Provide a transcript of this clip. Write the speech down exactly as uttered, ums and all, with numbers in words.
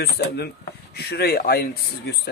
Gösterdim. Şurayı ayrıntısız gösterdim.